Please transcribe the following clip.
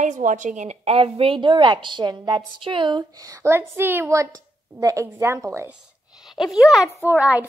Eyes watching in every direction. That's true. Let's see what the example is. If you had four-eyed